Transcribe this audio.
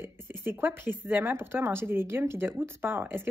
C'est quoi précisément pour toi manger des légumes, puis de où tu pars? Est-ce que